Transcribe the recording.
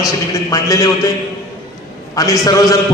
निगडीत मांडलेले होते. आम्ही सर्वजण.